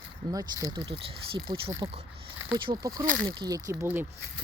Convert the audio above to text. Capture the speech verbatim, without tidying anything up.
Бачите, тут, тут всі почвопок... почвопокровники, які були.